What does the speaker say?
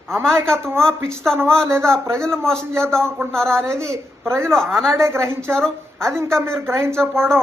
అమాయకత్వమా, పిచ్చితనమా, లేదా ప్రజలను మోసం చేద్దాం అనుకుంటున్నారా అనేది ప్రజలు ఆనాడే గ్రహించారు. అది ఇంకా మీరు గ్రహించకపోవడం.